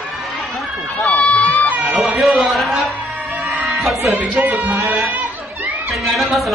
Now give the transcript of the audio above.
ระหว่างที่เรารอนะครับ คอนเสิร์ตถึงช่วงสุดท้ายแล้ว เป็นไงบ้างครับสำหรับ